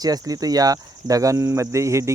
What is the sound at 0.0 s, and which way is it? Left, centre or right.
Speech, right.